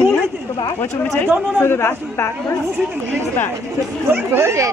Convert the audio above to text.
Go back. What do you want me to do? Further back, backwards. Back. Gordon.